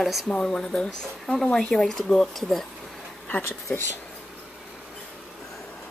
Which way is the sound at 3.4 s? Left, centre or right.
Left.